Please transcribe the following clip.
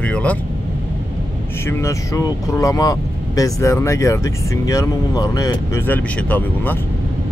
Veriyorlar. Şimdi şu kurulama bezlerine geldik. Sünger mi bunlar? Ne özel bir şey tabii bunlar.